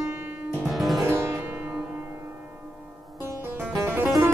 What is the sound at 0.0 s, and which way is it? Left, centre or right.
Music, right.